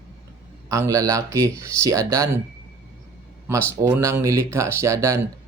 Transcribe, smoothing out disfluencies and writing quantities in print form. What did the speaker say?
Ang lalaki, si Adan. Mas unang nilikha si Adan.